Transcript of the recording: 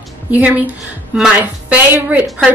You hear me? My favorite